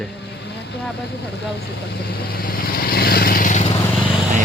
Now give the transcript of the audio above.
મેં તો આ બાજુ હળગાવશું કચરો.